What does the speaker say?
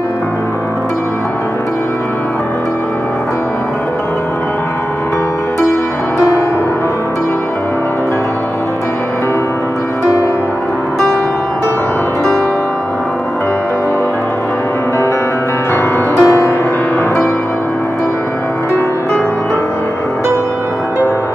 (no speech)